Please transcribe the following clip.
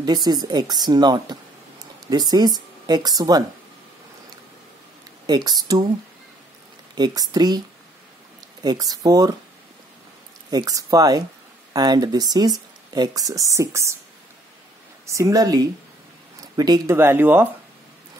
This is x0, this is x1, x2, x3, x4, x5 and this is x6. Similarly, we take the value of